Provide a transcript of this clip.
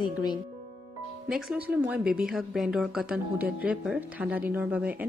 Green. Next লৈছিলোঁ মই baby হাগ ব্ৰেণ্ডৰ cotton hooded wrapper, ঠাণ্ডা দিনৰ বাবে।